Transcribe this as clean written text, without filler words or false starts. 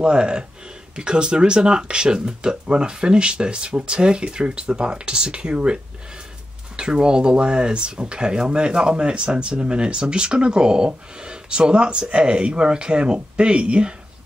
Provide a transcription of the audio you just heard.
Layer, because there is an action that when I finish this will take it through to the back to secure it through all the layers. Okay, that'll make sense in a minute. So I'm just going to go, so that's A where I came up. B,